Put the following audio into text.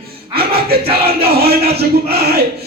আমাকে চালান দেওয়া হয় না সুকু ভাই।